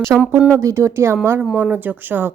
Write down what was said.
সম্পূর্ণ ভিডিওটি আমার মনোযোগ সহ।